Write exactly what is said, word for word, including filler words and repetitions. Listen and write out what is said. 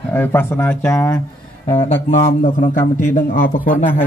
វិបស្សនាចារ្យដឹកនាំនៅក្នុងកម្មវិធីនឹងអរគុណណាស់។